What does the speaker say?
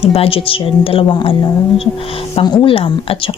I-budget siya, dalawang ano, pang-ulam at saka.